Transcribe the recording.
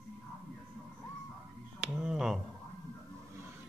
Ah.